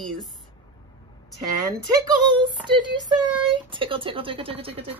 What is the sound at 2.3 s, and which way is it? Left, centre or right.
Speech, centre.